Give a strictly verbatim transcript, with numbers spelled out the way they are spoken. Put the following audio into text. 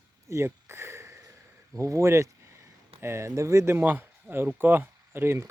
Як говорять, е, невидима рука ринку.